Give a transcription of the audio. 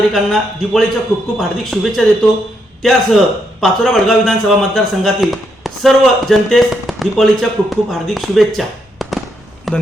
नागरिकांना दीपावलीच्या खूप खूप हार्दिक शुभेच्छा देतो. त्यासह पाचोरा भडगाव विधानसभा मतदारसंघातील सर्व जनतेस दीपावलीच्या खूप खूप हार्दिक शुभेच्छा.